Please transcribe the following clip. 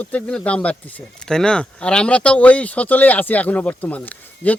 প্রত্যেক দিনের দাম বাড়তিছে, তাই না? আর আমরা তো ওই সচলেই আছি এখনো বর্তমানে, যেহেতু।